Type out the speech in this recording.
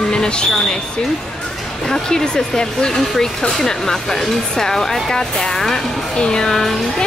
Minestrone soup. How cute is this? They have gluten-free coconut muffins, so I've got that. And yeah,